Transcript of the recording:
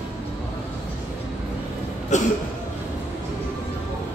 (no speech)